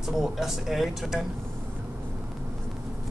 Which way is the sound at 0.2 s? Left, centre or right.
Centre.